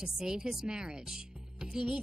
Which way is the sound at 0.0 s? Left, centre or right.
Right.